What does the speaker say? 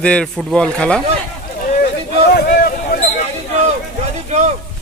Football খেলা।